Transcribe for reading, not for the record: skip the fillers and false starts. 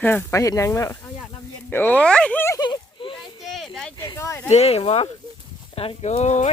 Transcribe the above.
ฮะไปเห็นยังเนาะ เอาอยากนำเย็น โอ้ย ได้เจ้ได้เจ้ก้อย เจ๊บ่ อ่ะโอ้ย.